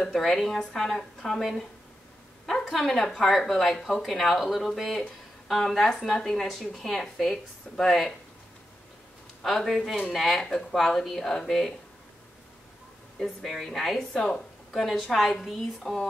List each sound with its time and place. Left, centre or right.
0.1 s speech: centre
2.7 s speech: centre
9.4 s speech: centre
13.2 s speech: centre
14.1 s a sound: centre
14.8 s speech: centre